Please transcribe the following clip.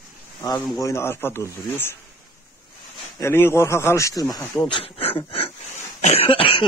Abim koyuna arpa dolduruyor. Elini korkak alıştırma. Doldur.